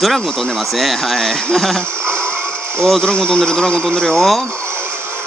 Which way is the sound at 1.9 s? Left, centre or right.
Right.